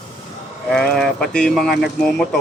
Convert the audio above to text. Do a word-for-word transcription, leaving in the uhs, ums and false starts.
Uh, pati yung mga nagmumotor.